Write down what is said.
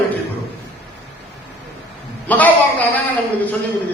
வெற்றி பெறும். மகாபாரதம் அதாங்க நம்மளுக்கு சொல்லிக் கொடுக்குது.